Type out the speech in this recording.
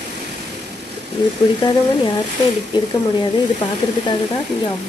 இது பிடிக்காதவங்கன்னு யாருக்கும் இருக்க முடியாது. இது பார்க்குறதுக்காக தான் இங்கே.